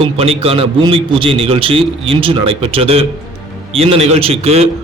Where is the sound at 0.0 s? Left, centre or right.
Right.